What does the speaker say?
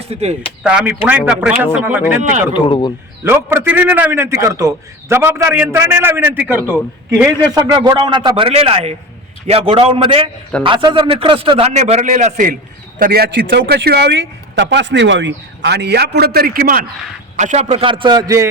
तर आम्ही पुन्हा एकदा प्रशासनाला विनंती करतो, लोकप्रतिनिधींना विनंती करतो, जबाबदार यंत्रणेला विनंती करतो की हे जे सगळं गोडाऊन आता भरलेलं आहे, या गोडाऊनमध्ये असं जर निकृष्ट धान्य भरलेलं असेल तर याची चौकशी व्हावी, तपासणी व्हावी आणि यापुढे तरी किमान अशा प्रकारचं जे.